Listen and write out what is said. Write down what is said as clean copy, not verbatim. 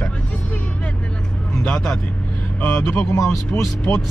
Da, tati. După cum am spus, pot.